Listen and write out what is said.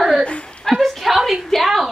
I was counting down.